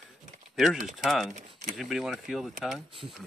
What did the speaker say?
There's his tongue. Does anybody want to feel the tongue?